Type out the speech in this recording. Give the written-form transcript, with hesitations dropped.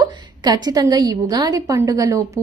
ఖచ్చితంగా ఈ ఉగాది పండుగలోపు.